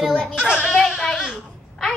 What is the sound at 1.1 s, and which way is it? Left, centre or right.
Babbling, centre.